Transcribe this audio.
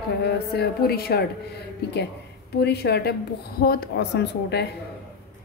पूरी शर्ट, ठीक है, पूरी शर्ट है, बहुत औसम सूट है।